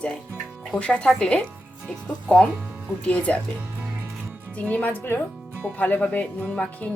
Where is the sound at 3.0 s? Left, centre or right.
Left.